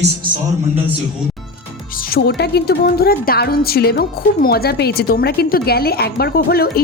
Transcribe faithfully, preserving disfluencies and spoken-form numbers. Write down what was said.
इस सौर मंडल से हो শোটা কিন্তু বন্ধুরা দারুণ ছিল এবং খুব মজা পেয়েছি। তোমরা কিন্তু গেলে একবার হলেও এই।